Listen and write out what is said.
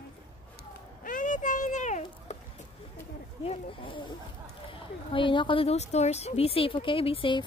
Sanitizer. Yep. Oh, you knock on those doors. Be safe, okay? Be safe.